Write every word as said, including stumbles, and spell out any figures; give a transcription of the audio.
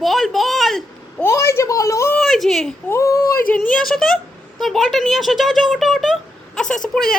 বল বল, ওই যে বল, ওই যে ওই যে নিয়ে আসো তো, তোমার বলটা নিয়ে আসো, যাও যাও, ওটো ওটো, আস্তে আস্তে পড়ে যায়।